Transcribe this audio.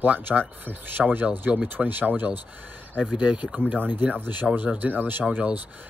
Blackjack for shower gels. He owed me 20 shower gels. Every day he kept coming down. He didn't have the shower gels, didn't have the shower gels.